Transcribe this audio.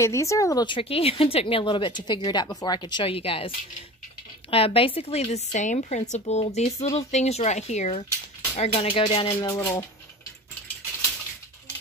These are a little tricky. It took me a little bit to figure it out before I could show you guys. Basically the same principle. These little things right here are going to go down in the little